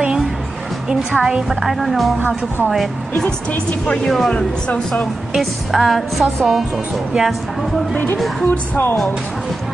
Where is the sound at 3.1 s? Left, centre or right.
Centre.